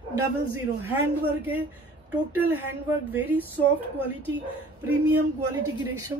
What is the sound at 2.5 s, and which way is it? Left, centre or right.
Speech, centre.